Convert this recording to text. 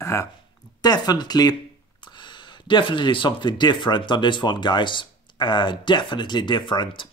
Definitely something different on this one, guys. Definitely different.